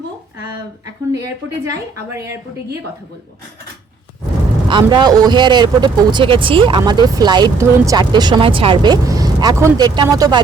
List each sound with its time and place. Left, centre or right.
1.1 s speech: centre
4.7 s speech: centre